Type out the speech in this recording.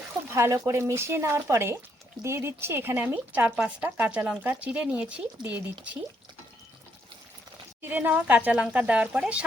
খুব ভালো করে মিশিয়ে নেওয়ার পরে দিয়ে দিচ্ছি এখানে আমি 4-5টা কাঁচা লঙ্কা চিড়ে নিয়েছি, দিয়ে দিচ্ছি। চিড়ে নেওয়া কাঁচা লঙ্কা দেওয়ার পরে।